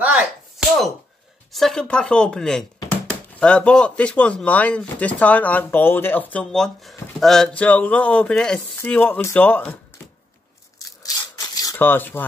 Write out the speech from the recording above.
Right, so, second pack opening. But this one's mine this time. I borrowed it off someone. So we're going to open it and see what we got. Cause,